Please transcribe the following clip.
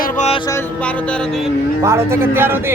বয়স 12-13 দিন। 12 থেকে 13 দিন।